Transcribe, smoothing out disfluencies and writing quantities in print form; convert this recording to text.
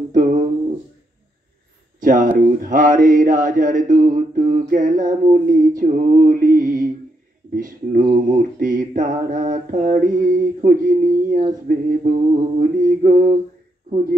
তো। চারুধারে রাজার দূত গেলামুনি চলি, বিষ্ণু মূর্তি তাড়াতাড়ি খুঁজি নিয়ে আসবে বলি গো, খুঁজি।